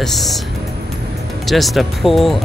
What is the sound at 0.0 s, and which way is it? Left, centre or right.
Speech, centre.